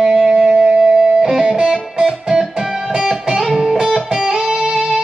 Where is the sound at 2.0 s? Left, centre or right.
Centre.